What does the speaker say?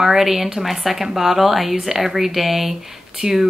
Already into my second bottle. I use it every day to